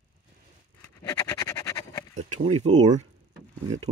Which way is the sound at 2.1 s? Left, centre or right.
Right.